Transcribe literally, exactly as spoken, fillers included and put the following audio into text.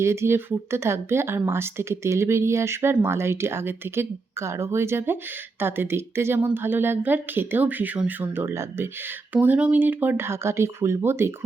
ধীরে ধীরে ফুটতে থাকবে আর মাছ থেকে তেল বেরিয়ে আসবে আর মালাইটি আগের থেকে গাঢ় হয়ে যাবে। তাতে দেখতে যেমন ভালো লাগবে আর খেতেও ভীষণ সুন্দর লাগবে। পনেরো মিনিট পর ঢাকাটি খুলবো, দেখুন।